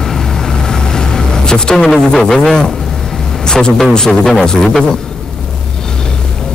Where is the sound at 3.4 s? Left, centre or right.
Left.